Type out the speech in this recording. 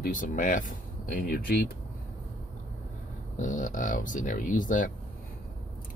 Do some math in your Jeep. I obviously never used that.